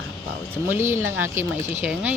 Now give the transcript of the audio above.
Apaw. So muli, yun lang aking mai-share ngayon.